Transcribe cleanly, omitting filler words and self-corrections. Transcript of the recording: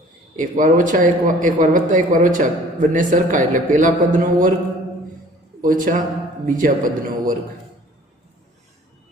એકવાર ઓછા, એકવાર વત્તા, એકવાર ઓછા, બંને સરખા, એટલે પહેલા પદનો વર્ગ ઓછા બીજા પદનો વર્ગ.